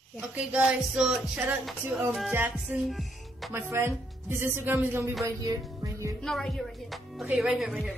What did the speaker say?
Yeah. Okay, guys, so shout out to Jackson, my friend. His Instagram is gonna be right here, right here. No, right here, right here. Okay, right here, right here.